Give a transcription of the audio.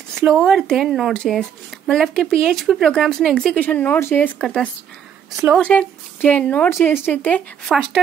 Slower than Node JS. મતલબ કે PHP પ્રોગ્રામ્સનું execution not JS કરતાં સ્લો છે, જે not JS છે તે ફાસ્ટર.